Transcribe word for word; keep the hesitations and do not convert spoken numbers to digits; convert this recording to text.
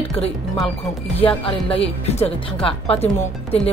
Kwrwi malkhung yak ari laiwi philjagwi thangkha patimung.